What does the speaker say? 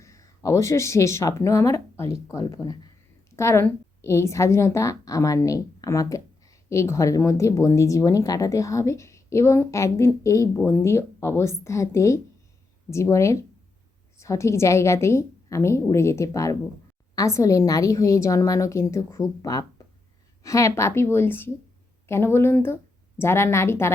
অবশ্য সে স্বপ্ন আমার অলীক কল্পনা, কারণ এই স্বাধীনতা আমার নেই। আমাকে এই ঘরের মধ্যে বন্দি জীবনই কাটাতে হবে এবং একদিন এই বন্দি অবস্থাতেই জীবনের সঠিক জায়গাতেই আমি উড়ে যেতে পারব। আসলে নারী হয়ে জন্মানো কিন্তু খুব পাপ। হ্যাঁ, পাপই বলছি। কেন বলুন তো? যারা নারী তারা।